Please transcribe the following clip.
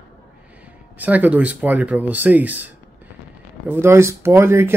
Será que eu dou spoiler pra vocês? Eu vou dar um spoiler que